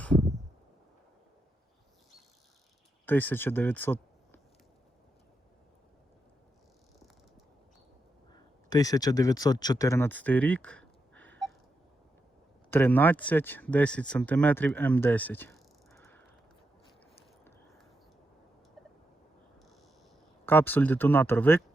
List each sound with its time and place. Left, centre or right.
3.1 s speech: centre
8.3 s speech: centre
12.7 s speech: centre
20.4 s speech: centre